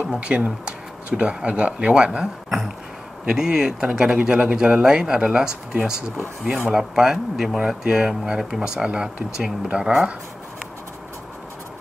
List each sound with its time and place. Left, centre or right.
0.0 s speech: right
3.3 s speech: centre